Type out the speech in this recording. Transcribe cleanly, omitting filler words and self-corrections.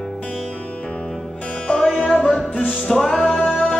Og jeg måtte strø.